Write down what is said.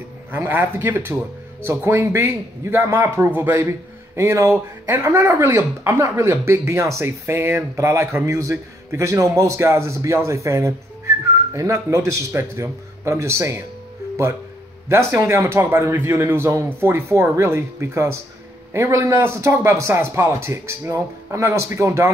I have to give it to her. So Queen B, you got my approval, baby. And you know, and I'm not really a big Beyonce fan, but I like her music because, you know, most guys is a Beyonce fan, and no disrespect to them, but I'm just saying. But that's the only thing I'm gonna talk about in reviewing the news on 44, really, because ain't really nothing else to talk about besides politics. You know, I'm not gonna speak on Donald.